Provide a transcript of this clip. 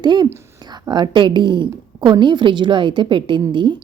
Teddy కొని ఫ్రిడ్జ్లో అయితే పెట్టింది.